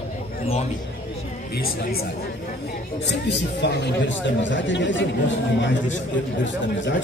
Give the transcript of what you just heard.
O nome, Berço da Amizade. Sempre se fala em berço da amizade, aliás, eu gosto demais desse termo, berço da amizade.